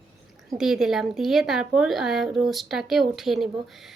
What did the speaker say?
দিয়ে দিলাম। দিয়ে তারপর রোস্টটাকে উঠিয়ে নেব।